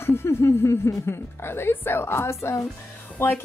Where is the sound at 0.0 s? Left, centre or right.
Left.